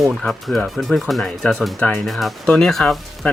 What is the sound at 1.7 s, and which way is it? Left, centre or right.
Speech, centre.